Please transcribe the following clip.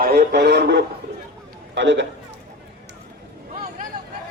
आहे. पैलवान ग्रुप आले का?